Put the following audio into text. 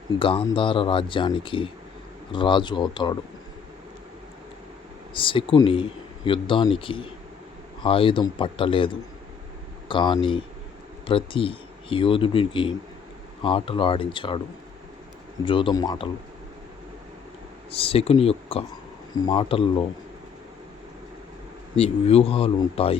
గాంధార రాజ్యానికి రాజు అవుతాడు. శకుని యుద్ధానికి ఆయుధం పట్టలేదు, కానీ ప్రతి యోధుడికి ఆటలు ఆడించాడు, జూదం ఆటలు. శకుని యొక్క మాటల్లో వ్యూహాలు ఉంటాయి.